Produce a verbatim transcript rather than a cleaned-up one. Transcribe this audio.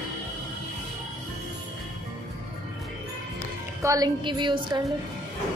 Calling की भी use कर ले।